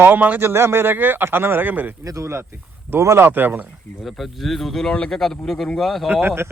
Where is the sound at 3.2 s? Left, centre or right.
Right.